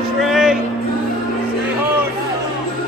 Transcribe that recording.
Trey. Stay hard.